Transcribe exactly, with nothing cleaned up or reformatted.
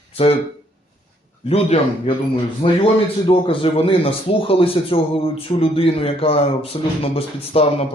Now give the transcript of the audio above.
Це людям, я думаю, знайомі ці докази, вони наслухалися цього, цю людину, яка абсолютно безпідставно.